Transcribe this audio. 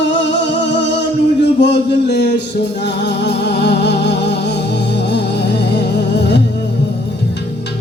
মানুষ বদলে সোনা।